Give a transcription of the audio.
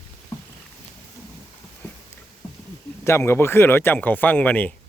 จำกับบ่คือเหรอจำเขาฟังมานี่